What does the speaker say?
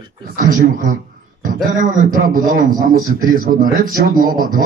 Kaže mu, pa da nemoj me pravi budalom, znamo se 30 godina, reci odmah oba dva.